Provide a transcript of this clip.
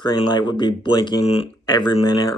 Green light would be blinking every minute.